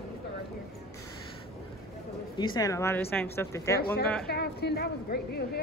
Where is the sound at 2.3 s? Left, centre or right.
Centre.